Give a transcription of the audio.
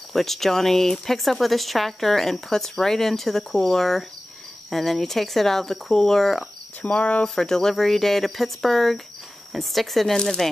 which Johnny picks up with his tractor and puts right into the cooler. And then he takes it out of the cooler tomorrow for delivery day to Pittsburgh and sticks it in the van.